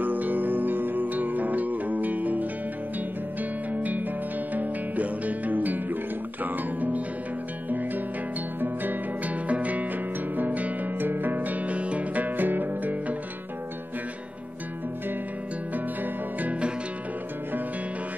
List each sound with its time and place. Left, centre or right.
0.0 s music: right
3.7 s music: right
8.5 s music: right
15.7 s music: right